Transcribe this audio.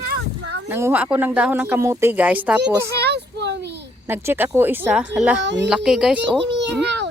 Nanguha ako ng dahon ng kamote, guys. Tapos, House for me. Nag-check ako isa. Hala, ang laki, guys, oh. Give me a house.